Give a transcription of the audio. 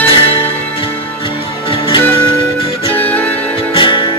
(no speech)